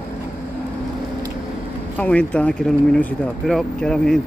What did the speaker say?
Aumenta anche la luminosità, però chiaramente.